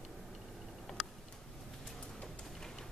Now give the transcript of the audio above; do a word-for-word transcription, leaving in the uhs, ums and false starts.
(no speech)